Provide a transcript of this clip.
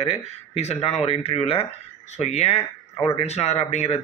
ரீசெண்டான ஒரு இன்டர்வியூவில். ஸோ ஏன் அவ்வளோ டென்ஷன் ஆகிறார் அப்படிங்கிறது.